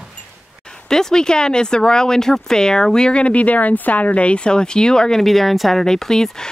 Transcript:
This weekend is the Royal Winter Fair. We are going to be there on Saturday, so if you are going to be there on Saturday, please